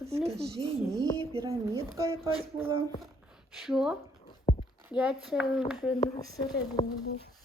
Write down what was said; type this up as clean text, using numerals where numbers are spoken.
Скажи, ні, пірамідка якась була. Що? Я це вже на середині був.